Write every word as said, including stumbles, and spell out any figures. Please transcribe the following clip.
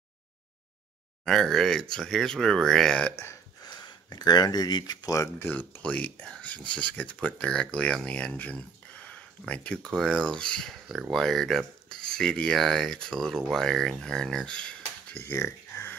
Alright, so here's where we're at. I grounded each plug to the plate since this gets put directly on the engine. My two coils, they're wired up to C D I. It's a little wiring harness to here.